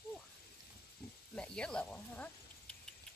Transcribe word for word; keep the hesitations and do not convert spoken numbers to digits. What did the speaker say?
Ooh. I'm at your level, huh?